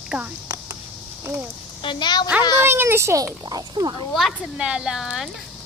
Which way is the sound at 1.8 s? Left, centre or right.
Left.